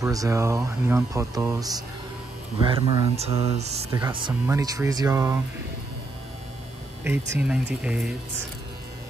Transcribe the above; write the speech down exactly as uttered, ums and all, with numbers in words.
Brazil, neon pothos, red marantas. They got some money trees, y'all. eighteen ninety-eight.